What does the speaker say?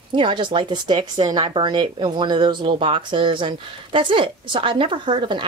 You know, I just light the sticks and I burn it in one of those little boxes and that's it. So I've never heard of an